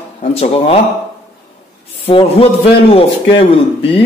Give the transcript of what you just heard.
An chawk anga. For what value of k will be?